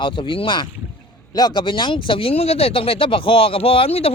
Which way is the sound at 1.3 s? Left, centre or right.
Left.